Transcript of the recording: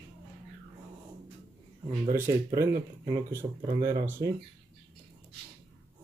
A ver si ahí prende, porque no quiso prender así.